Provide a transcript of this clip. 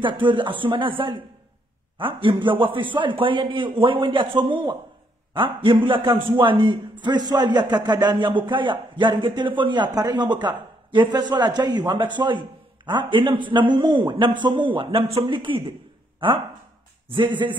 Dictateur Assoumani Azali. Ha? Ye mndru ya wa Faisal, kwa yende, waye wende atsomuwa. Ha? Ye mndru ya ka Ndzuwani, Faisal ya kakadani ya mbokaya, yarenge telefoni ya appareil ya mboka, ye Faisal adja iho, amba tsoyi. Ha? E na mumuwe, na mtsomuwa, na mtsomlikide. Ha? Ze